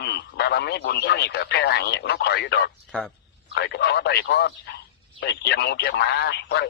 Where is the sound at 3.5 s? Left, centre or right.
Left.